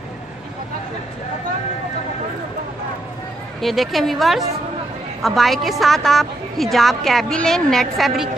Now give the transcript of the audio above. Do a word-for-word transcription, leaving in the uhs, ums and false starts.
ये देखें व्यूअर्स, अबाय के साथ आप हिजाब कैप भी लें, नेट फैब्रिक।